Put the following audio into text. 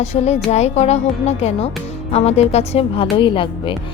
আসলে যাই করা হোক না কেন আমাদের কাছে ভালোই লাগবে।